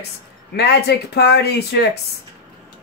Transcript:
Magic party tricks.